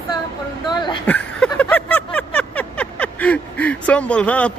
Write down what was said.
Por $1. Son bolsadas.